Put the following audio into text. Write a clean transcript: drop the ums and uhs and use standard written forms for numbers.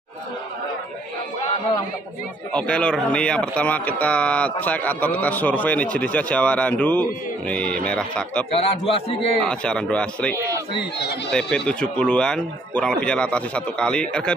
Oke lur, ini yang pertama kita cek atau kita survei nih jenisnya Jawa Randu. Nih merah cakep. Jawa Randu asli ki. Jawa Randu asli. TB 70-an, kurang lebihnya laktasi satu kali. Harga